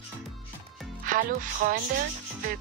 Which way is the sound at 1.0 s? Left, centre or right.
Right.